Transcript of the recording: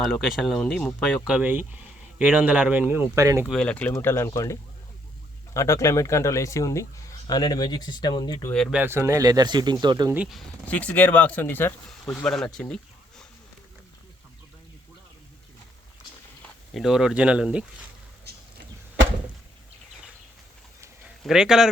లొకేషన్లో ఉంది. 31,768, 32,000 కిలోమీటర్లు అనుకోండి. Auto climate control AC ఉంది. Android music system ఉంది. Two air bags ఉన్నాయి. లెదర్ సీటింగ్ తోటి ఉంది. Six gear box ఉంది sir. Push button వచ్చింది. ఈ డోర్ ఒరిజినల్ ఉంది. Grey colour.